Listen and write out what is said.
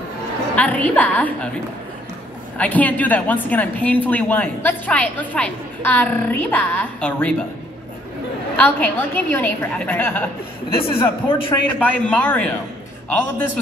Arriba. Arriba. I can't do that. Once again, I'm painfully white. Let's try it. Let's try it. Arriba. Arriba. Okay, we'll give you an A for effort. This is a portrayed by Mario. All of this was